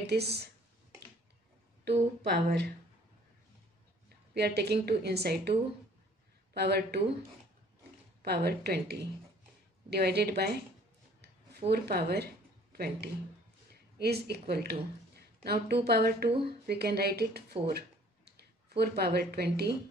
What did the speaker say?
This 2 power, we are taking 2 inside, 2 power 2 power 20 divided by 4 power 20 is equal to, now 2 power 2 we can write it 4, 4 power 20.